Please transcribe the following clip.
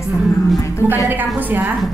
Eksternal. Nah, itu bukan dari kampus ya?